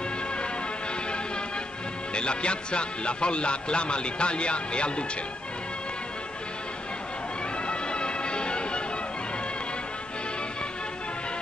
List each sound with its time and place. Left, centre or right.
2.1 s speech: left
7.6 s music: left